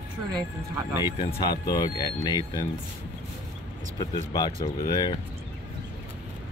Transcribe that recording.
True Nathan's hot dog. Nathan's hot dog at Nathan's. Let's put this box over there.